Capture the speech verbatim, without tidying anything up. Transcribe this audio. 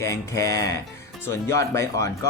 กงแค ส่วนยอดใบอ่อนก็